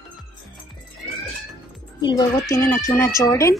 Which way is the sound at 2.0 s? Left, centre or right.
Centre.